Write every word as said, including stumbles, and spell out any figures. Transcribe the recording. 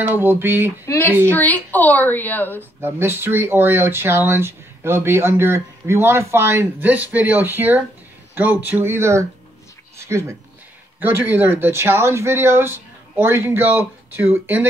Will be Mystery Oreos. The, the Mystery Oreo Challenge. It'll be under, if you want to find this video here, go to either, excuse me, go to either the challenge videos, or you can go to in the